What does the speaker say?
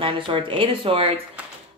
Nine of Swords, Eight of Swords.